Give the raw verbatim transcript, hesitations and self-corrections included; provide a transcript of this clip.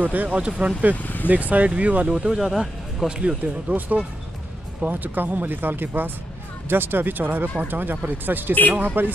होते हैं और जो फ्रंट पे lake side view वाले होते हैं वो ज़्यादा कॉस्टली होते हैं। दोस्तों पहुंच चुका हूँ मल्लीताल के पास, जस्ट अभी चौराहे पे पहुंचा हूँ जहाँ पर रिक्शा स्टेशन है, वहाँ पर।